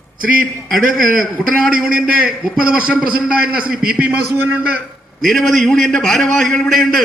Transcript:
ശ്രീ കുട്ടനാട് യൂണിയന്റെ 30 വർഷം പ്രസിഡന്റായിരുന്ന ശ്രീ PP മധുസൂദനുണ്ട്. നിരവധി യൂണിയന്റെ ഭാരവാഹികൾ ഇവിടെയുണ്ട്.